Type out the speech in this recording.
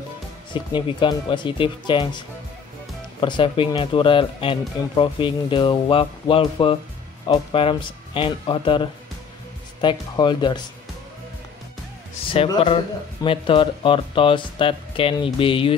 Significant positive change, preserving natural and improving the welfare of farms and other stakeholders. Several methods or tools that can be